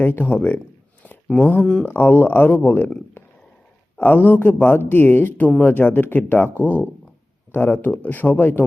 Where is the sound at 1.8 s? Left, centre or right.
Left.